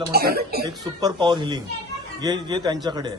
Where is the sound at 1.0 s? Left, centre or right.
Centre.